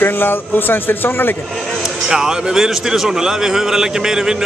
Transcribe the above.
Greinilega að pússa aðeins til sóknarleikinn. Já, við erum stýrðir sóknarlega, við höfum verið að leggja meiri vinnu.